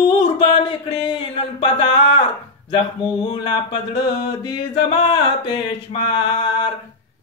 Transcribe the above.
به مې کړې نن په دار، زخمونه په زړه دي زما پېشمار.